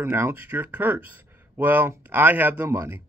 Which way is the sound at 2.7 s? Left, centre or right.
Right.